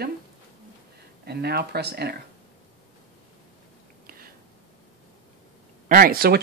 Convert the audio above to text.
And now press enter. All right, so what